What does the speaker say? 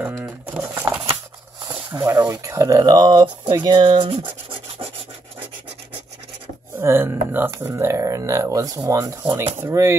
And where we cut it off again. And nothing there. And that was 123.